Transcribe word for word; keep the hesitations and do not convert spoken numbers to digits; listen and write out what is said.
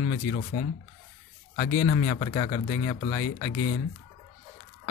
में zero form. Again हम यहाँ पर क्या कर देंगे, अप्लाई अगेन।